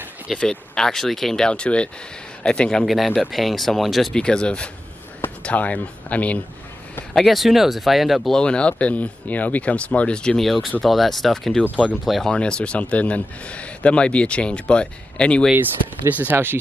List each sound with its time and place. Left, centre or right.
0.4 s speech: centre
2.8 s speech: centre
4.1 s speech: centre
7.2 s speech: centre
8.4 s speech: centre
10.4 s speech: centre
12.3 s speech: centre
16.1 s speech: right